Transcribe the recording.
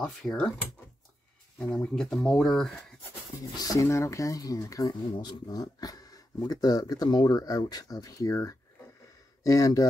Off here, and then we can get the motor. You seeing that okay? Yeah, kind of almost not. And we'll get the motor out of here. And